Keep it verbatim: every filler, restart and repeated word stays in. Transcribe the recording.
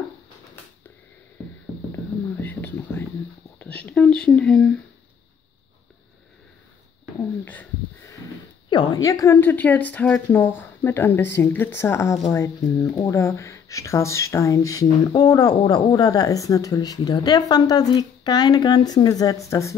Da mache ich jetzt noch ein rotes Sternchen hin. Und ja, ihr könntet jetzt halt noch mit ein bisschen Glitzer arbeiten oder Strasssteinchen oder, oder, oder. Da ist natürlich wieder der Fantasie keine Grenzen gesetzt. Das